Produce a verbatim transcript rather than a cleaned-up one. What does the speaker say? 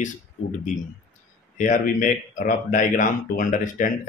Wood beam. Here we make a rough diagram to understand.